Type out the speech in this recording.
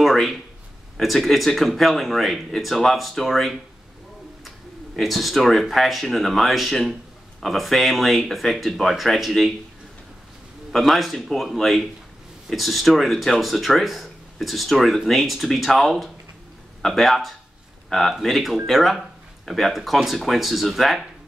Story, it's a compelling read. It's a love story. It's a story of passion and emotion, of a family affected by tragedy. But most importantly, it's a story that tells the truth. It's a story that needs to be told about medical error, about the consequences of that.